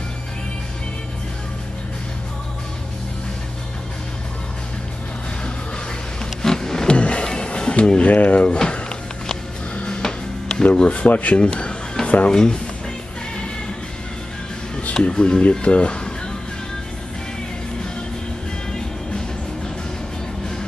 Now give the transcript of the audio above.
And we have the reflection fountain. Let's see if we can get the